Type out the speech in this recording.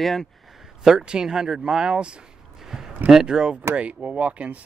In 1,300 miles, and it drove great. We'll walk inside.